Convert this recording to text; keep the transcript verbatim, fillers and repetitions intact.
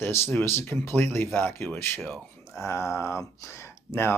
This it was a completely vacuous show. Um, now.